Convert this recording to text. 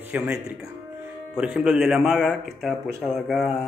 Geométrica. Por ejemplo, el de la maga, que está apoyado acá.